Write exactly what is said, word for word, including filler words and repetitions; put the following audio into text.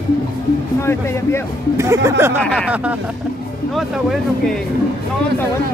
No, este ya es viejo. No, está bueno que... No, está bueno.